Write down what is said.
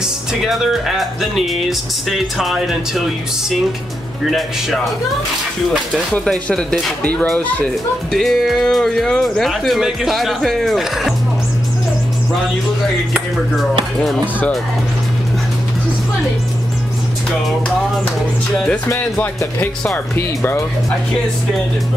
Together at the knees, stay tied until you sink your next shot. That's what they should have did to D-Rose shit. Damn, yo, that shit looks tight as hell. Ron, you look like a gamer girl. Damn, you suck. It's funny. Let's go, Ronald Jet. This man's like the Pixar P, bro. I can't stand it, bro.